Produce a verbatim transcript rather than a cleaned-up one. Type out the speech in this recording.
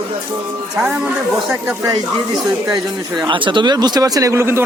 Sir আমাদের বসে একটা প্রাইস দিয়ে দিচ্ছে, ওই প্রাইস অনুসারে। আচ্ছা, তো ভিউয়ার বুঝতে পারছেন এগুলো কিন্তু।